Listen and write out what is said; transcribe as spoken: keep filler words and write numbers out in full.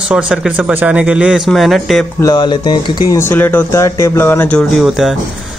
Short circuit से बचाने के लिए इसमें है ना टेप लगा लेते हैं, क्योंकि इंसुलेट होता है, टेप लगाना जरूरी होता है।